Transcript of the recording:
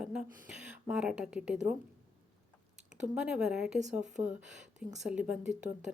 ಮಾರಾಟಕ್ಕಿಟ್ಟಿದ್ರು. ತುಂಬಾ varieties of ಥಿಂಗ್ಸಲ್ಲಿ ಬಂದಿತ್ತು ಅಂತ.